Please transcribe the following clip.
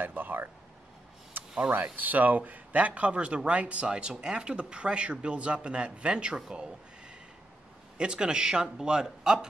Of the heart. All right, so that covers the right side. So after the pressure builds up in that ventricle, it's going to shunt blood up.